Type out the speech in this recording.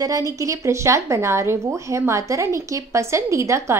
रानी के लिए प्रसाद बना रहे, वो है माता रानी के पसंदीदा।